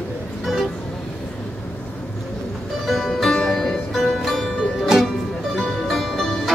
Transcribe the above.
(no speech)